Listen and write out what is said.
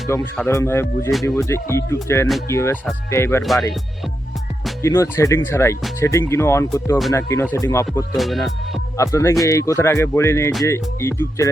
একদম সাধারণভাবে বুঝিয়ে দিব যে ইউটিউব চ্যানেলে কীভাবে সাবস্ক্রাইবার বাড়ে, কোনো সেটিং ছাড়াই। সেটিং কোনো অন করতে হবে না, কোনো সেটিং অফ করতে হবে না। আপনাদেরকে এই কথার আগে বলে নেই যে ইউটিউব চ্যানেল।